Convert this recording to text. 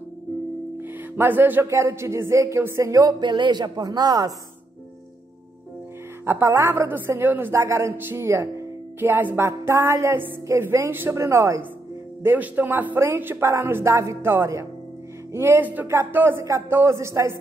Mas hoje eu quero te dizer que o Senhor peleja por nós. A palavra do Senhor nos dá garantia que as batalhas que vêm sobre nós, Deus toma a frente para nos dar vitória. Em Êxodo 14, 14 está